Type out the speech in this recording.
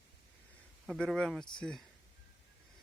Обірвемо ці.